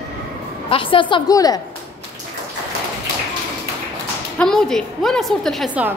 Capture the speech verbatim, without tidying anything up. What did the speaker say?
أحسن صفقوله. حمودي، وين صورة الحصان؟